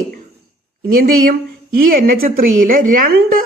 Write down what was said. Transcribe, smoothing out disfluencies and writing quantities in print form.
ഇനി എന്ത് ചെയ്യും? ഈ NH3 രണ്ട്